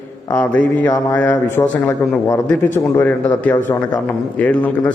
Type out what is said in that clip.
ദൈവികമായ വിശ്വാസങ്ങളൊക്കെ ഒന്ന് വർദ്ധിപ്പിച്ച് കൊണ്ടുവരേണ്ടത് അത്യാവശ്യമാണ്. കാരണം ഏഴിൽ നിൽക്കുന്ന